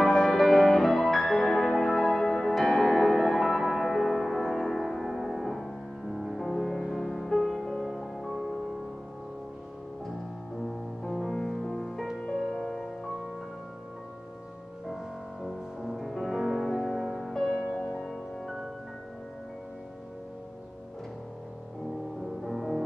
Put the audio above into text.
(no speech)